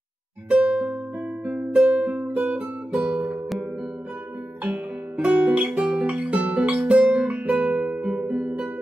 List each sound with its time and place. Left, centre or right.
0.5 s music: right
4.6 s guitar: right
5.7 s music: centre
5.9 s music: right